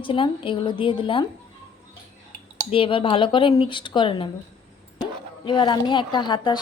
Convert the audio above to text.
ছিলাম, এগুলো দিয়ে দিলাম। দিয়ে এবার ভালো করে মিক্সড করে নেব। এবার আমি একটা হাতার